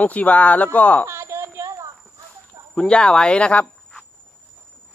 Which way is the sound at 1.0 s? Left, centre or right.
Right.